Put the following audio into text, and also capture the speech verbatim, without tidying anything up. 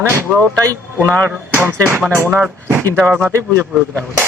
মানে পুরোটাই ওনার কনসেপ্ট, মানে ওনার চিন্তা ভাবনাতেই পুজো পরিচালনা হচ্ছে।